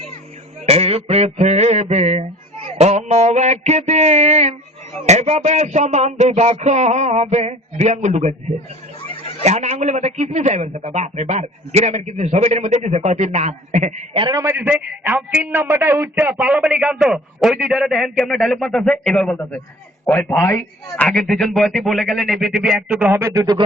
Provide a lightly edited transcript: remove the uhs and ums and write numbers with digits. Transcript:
এই পৃথিবী অন্য একদিন এভাবে সমান দুই ভাগ হবে। দুই আঙ্গুল ঢুকাই দিছে। এখন আঙ্গুলের মাথায় কিসমিস আই বলছে, বাপ রে বার, গ্রামের কিসমিস সব এটার মধ্যে দিছে। কয় তুই নাম এরা নামাই দিছে। এখন 3 নম্বরটায় উঠতে পাল্লাপালি গান তো ওই দুইটারে দেখেন কেমন ডায়লগ মারতেছে, এভাবে বলতেছে, কয় ভাই আগের দুজন বয়তি বলে গেলেন এই পৃথিবী এক টুকরো হবে, দুই টুকরো।